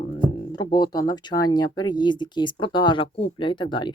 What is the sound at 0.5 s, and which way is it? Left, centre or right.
Speech, centre.